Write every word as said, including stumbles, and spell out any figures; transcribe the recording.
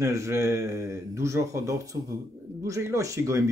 Że dużo hodowców, dużej ilości gołębi.